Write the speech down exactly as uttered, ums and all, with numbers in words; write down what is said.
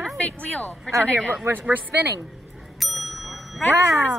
The fake wheel. Pretend Oh, here, we're, we're spinning. Wow.